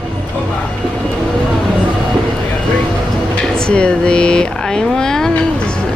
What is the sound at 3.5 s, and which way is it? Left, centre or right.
Speech, centre.